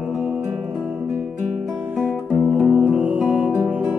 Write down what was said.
Non avrò.